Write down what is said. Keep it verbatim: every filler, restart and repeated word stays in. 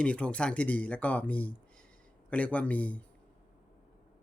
มีโครงสร้างที่ดี แล้วก็มี ก็เรียกว่ามี